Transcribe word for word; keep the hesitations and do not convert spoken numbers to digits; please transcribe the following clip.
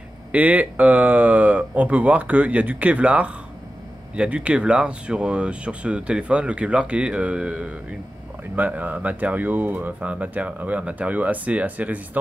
Et euh, on peut voir qu'il y a du Kevlar. Il y a du Kevlar sur, euh, sur ce téléphone. Le Kevlar qui est euh, une, une ma- un matériau, enfin un, matéri- ouais, un matériau assez, assez résistant.